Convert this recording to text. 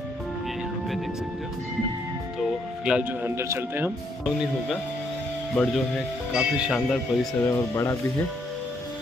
ये यहाँ पे देख सकते हो। तो फिलहाल जो है अंदर चलते हैं हम, नहीं होगा बट जो है काफ़ी शानदार परिसर है और बड़ा भी है।